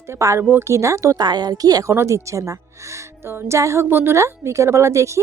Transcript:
পারবো কি না, তো তাই আর কি এখনও দিচ্ছে না। তো যাই হোক বন্ধুরা, বিকেলবেলা দেখি।